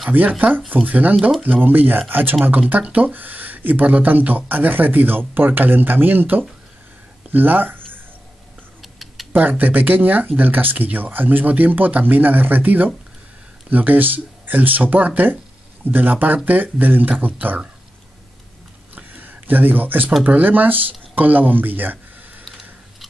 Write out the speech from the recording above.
Abierta, funcionando, la bombilla ha hecho mal contacto y por lo tanto ha derretido por calentamiento la parte pequeña del casquillo. Al mismo tiempo también ha derretido lo que es el soporte de la parte del interruptor. Ya digo, es por problemas con la bombilla.